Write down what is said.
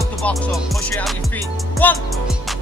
The box up, push it out your feet. 1.